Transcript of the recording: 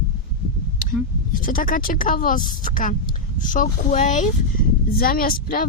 Jeszcze taka ciekawostka. Shockwave zamiast